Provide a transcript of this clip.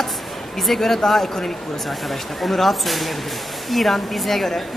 Bize göre daha ekonomik burası arkadaşlar. Onu rahat söyleyebilirim. İran bize göre.